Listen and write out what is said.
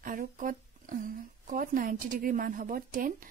আৰু কট 90 ডিগ্ৰী মান হ'ব টেন।